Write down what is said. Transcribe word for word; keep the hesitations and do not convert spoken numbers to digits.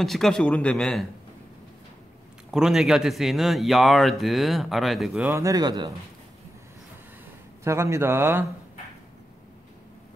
집값이 오른다며. 그런 얘기할 때 쓰이는 yard 알아야 되고요. 내려가자. 자, 갑니다.